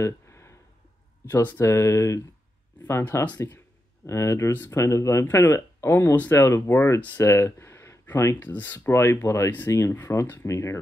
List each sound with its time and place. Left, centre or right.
0.0 s a sound: left
1.3 s speech: left
1.7 s speech: left
3.0 s speech: left
8.4 s speech: left
8.7 s speech: left